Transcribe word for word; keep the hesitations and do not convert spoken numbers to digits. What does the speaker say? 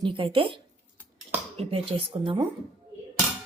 అయితే ప్రిపేర్ చేసుకుందాము.